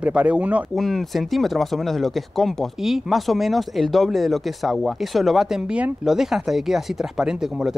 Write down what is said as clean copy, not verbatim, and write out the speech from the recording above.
Preparé uno, un centímetro más o menos de lo que es compost y más o menos el doble de lo que es agua. Eso lo baten bien, lo dejan hasta que quede así transparente como lo